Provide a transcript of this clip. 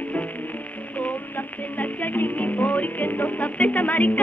Con la pena que hay en mi Borinquen no sabe esa marica.